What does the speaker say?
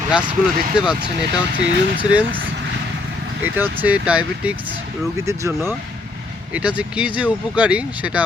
গাছগুলো দেখতে পাচ্ছেন, এটা হচ্ছে ইন্স্যুরেন্স, এটা হচ্ছে ডায়াবেটিক্স রোগীদের জন্য। এটা যে কী যে উপকারী সেটা।